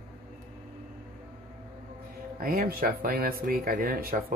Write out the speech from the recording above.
I am shuffling this week. I didn't shuffle.